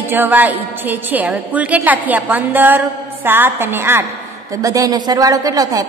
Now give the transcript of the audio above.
જવા ઈચ્છે છે. હવે કુલ કેટલા થયા? 15, 7 અને 8. તો બધાનો સરવાળો કેટલો થાય?